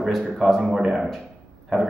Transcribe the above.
Risk of causing more damage. Have a